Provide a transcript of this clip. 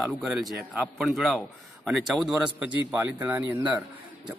ચાલુ કરેલ છે. આપ પણ જોડાઓ અને 14 વર્ષ પછી પાલીતાણાની અંદર.